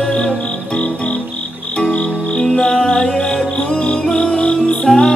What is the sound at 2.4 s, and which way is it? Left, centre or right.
Music, left.